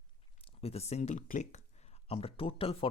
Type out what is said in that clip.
With a single click আমরা total.